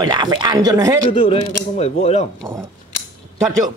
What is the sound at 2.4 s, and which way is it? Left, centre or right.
Speech, centre.